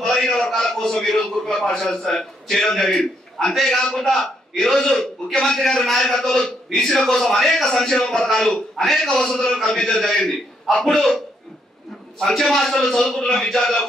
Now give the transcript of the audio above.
బలహీన వర్గాల కోసం ఈ రోజు గురుకుల పాఠశాల చేయడం జరిగింది. అంతేకాకుండా ఈ రోజు ముఖ్యమంత్రి గారి నాయకత్వంలో బీసీల కోసం అనేక సంక్షేమ పథకాలు, అనేక వసతులను కల్పించడం జరిగింది. అప్పుడు సంక్షేమ హాస్టల్లో చదువుకుంటున్న విద్యార్థులకు